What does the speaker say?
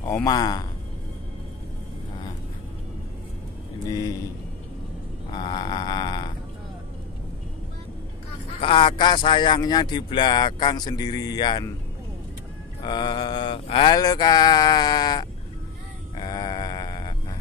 Oma. Nah, ini kakak sayangnya di belakang sendirian. Halo Kak.